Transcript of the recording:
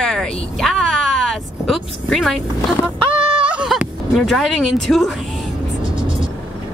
Yes! Oops, green light. Ah! You're driving in two lanes.